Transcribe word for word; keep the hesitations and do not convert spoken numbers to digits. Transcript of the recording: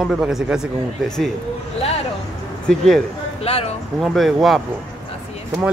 Hombre para que se case con usted, sí. Claro. Sí quiere. Claro. Un hombre guapo. Así es. ¿Cómo?